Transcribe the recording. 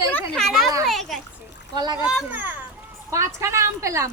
খারাপ হয়ে গেছে কলা গাছে। 5খানা আম পেলাম।